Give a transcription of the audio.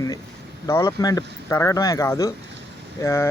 Development పెరగడమే కాదు.